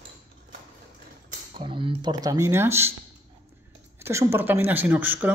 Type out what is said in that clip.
Con un portaminas. Este es un portaminas Inoxcrom